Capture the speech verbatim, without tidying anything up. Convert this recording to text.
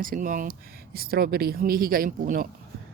Pansin mo ang strawberry, humihiga yung puno.